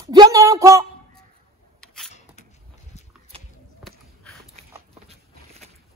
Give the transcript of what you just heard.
Biam na yɛnkɔ.